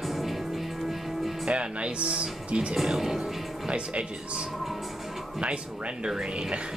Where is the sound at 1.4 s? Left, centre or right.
Right.